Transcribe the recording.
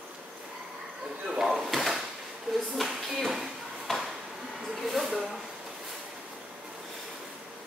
It did a while. Zuki. Zuki do.